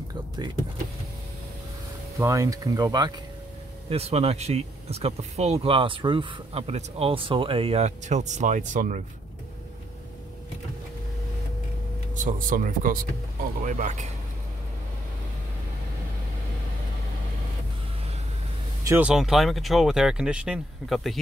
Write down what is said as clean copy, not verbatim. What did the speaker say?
Got the blind can go back. This one actually has got the full glass roof, but it's also a tilt slide sunroof. So the sunroof goes all the way back. Dual zone climate control with air conditioning. We've got the